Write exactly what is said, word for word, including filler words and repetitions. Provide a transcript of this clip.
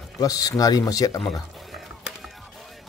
Plus ꯉꯥꯔꯤ ꯃꯆꯦꯠ ꯑꯃꯒ꯫